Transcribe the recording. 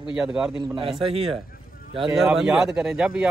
यादगार दिन बनाए। ऐसा ही है, यादगार आप याद करें जब भी।